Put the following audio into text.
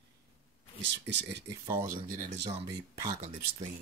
It falls under that zombie apocalypse theme.